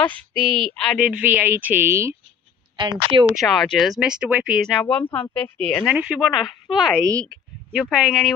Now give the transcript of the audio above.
Plus the added VAT and fuel charges, Mr. Whippy is now £1.50. And then if you want a flake, you're paying anywhere.